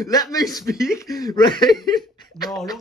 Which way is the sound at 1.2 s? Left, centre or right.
Centre.